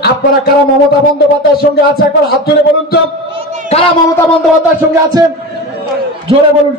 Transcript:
আপনারা কারা মমতা বন্দ্যোপাধ্যায়ের সঙ্গে আছে একবার হাত তুলে বলুন তো, কারা মমতা বন্দ্যোপাধ্যায়ের সঙ্গে আছেন? জোরে বলুন।